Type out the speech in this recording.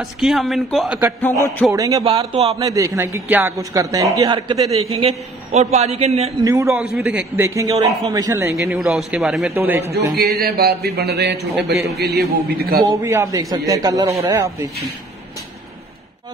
कि हम इनको इकट्ठों को छोड़ेंगे बाहर, तो आपने देखना है कि क्या कुछ करते हैं, इनकी हरकतें देखेंगे और पाजी के न्यू डॉग्स भी देखेंगे और इन्फॉर्मेशन लेंगे न्यू डॉग्स के बारे में। तो देख सकते हैं जो केज है बाहर भी बन रहे हैं छोटे बच्चों के लिए, वो भी दिखा, वो भी आप देख सकते हैं, कलर हो रहा है, आप देखिए।